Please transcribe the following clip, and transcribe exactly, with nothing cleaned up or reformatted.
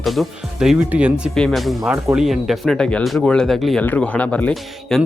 ದಯವಿಟ್ಟು N C P I mapping ಮಾಡ್ಕೊಳ್ಳಿ. And ಡೆಫಿನೆಟಾಗಿ ಎಲ್ರಿಗೂ ಒಳ್ಳೇದಾಗಲಿ, ಎಲ್ರಿಗೂ ಹಣ ಬರಲಿ. ಎನ್.